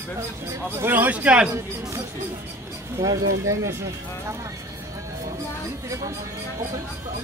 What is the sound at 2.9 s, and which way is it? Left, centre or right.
Speech, right.